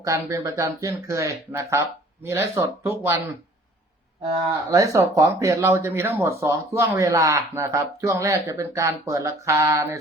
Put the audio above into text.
กันเป็นประจำเช่นเคยนะครับ มีไลฟ์สดทุกวัน ไลฟ์สดของเพจเราจะมีทั้งหมด 2 ช่วงเวลานะครับ ช่วงแรกจะเป็นการเปิดราคาใน